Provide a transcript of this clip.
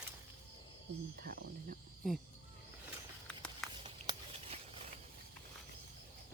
มันเฒ่าเลยเนาะ